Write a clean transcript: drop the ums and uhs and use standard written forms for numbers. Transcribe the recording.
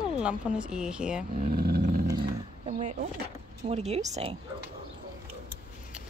Little lump on his ear here. And we're, oh, what do you see?